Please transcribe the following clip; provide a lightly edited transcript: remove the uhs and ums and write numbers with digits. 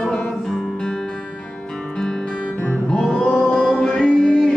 But only.